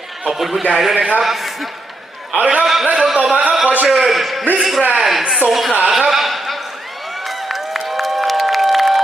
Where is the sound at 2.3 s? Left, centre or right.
Right.